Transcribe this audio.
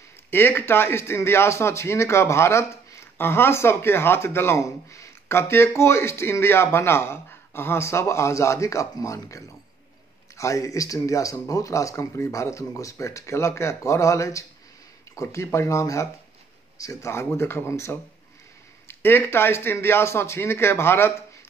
एकटा ईस्ट इंडियासँ छीन कऽ भारत अहाँ सबके हाथ देलहुँ, कतेको ईस्ट इंडिया बना अहाँ सब आजादीक अपमान केलहुँ। आइ ईस्ट इंडिया सन बहुत रास कंपनी भारतमे घुसपैठ केलक है, कऽ रहल अछि। ओकर की परिणाम हैत से तऽ आगू देखब हमसब। एकटा ईस्ट इंडियासँ छीन के भारत।